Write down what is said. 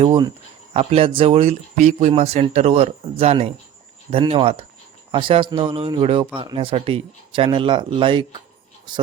घेऊन आपल्या जवळील पीक विमा सेंटरवर जाणे. धन्यवाद. अशाच नवनवीन व्हिडिओ पाहण्यासाठी चॅनलला लाईक.